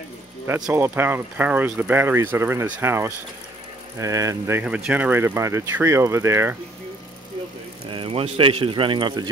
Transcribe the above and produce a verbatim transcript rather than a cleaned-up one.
That solar power powers the batteries that are in this house, and they have a generator by the tree over there. And one station is running off the